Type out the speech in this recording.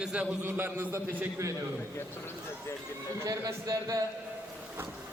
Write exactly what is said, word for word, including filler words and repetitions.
Huzurlarınızda teşekkür ediyorum. Bu kermeslerde.